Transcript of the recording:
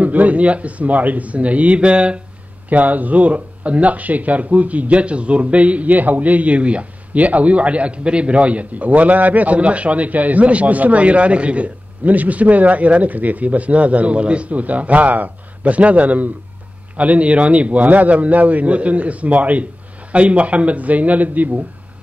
دوور نییە ئیسماعیل سنەیی بێ کە زۆر نەقشێ کەرکووکی گەچ زۆربەی یە هەولێر یەویە یە ئەوی و عەلی ئەکبەری برایەتی. وەڵا ئەبێت ئەو نەقشانەی کە ئێستا منش بستمە ئیرانی کردی، منش بستمە ئیرانی کردێتی، بەس نازانم وەڵا. بیستوتە؟ بەس نازانم. ئەلێن ئیرانی بووە. نازانم ناوی. گوتن ئیسماعیل. ئەی محەممەد زەینەلت دی بوو؟